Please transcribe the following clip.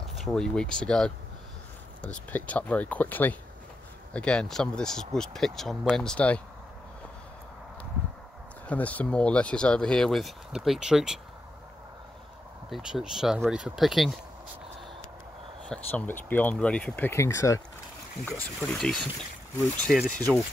3 weeks ago. That has picked up very quickly. Again, some of this was picked on Wednesday. And there's some more lettuce over here with the beetroot. The beetroot's ready for picking. In fact, some of it's beyond ready for picking, so we've got some pretty decent roots here. This is all